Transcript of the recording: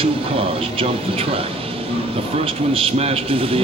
Two cars jumped the track. The first one smashed into the